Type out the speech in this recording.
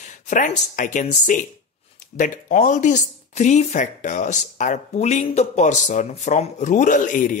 Friends, I can say that all these three factors are pulling the person from rural area.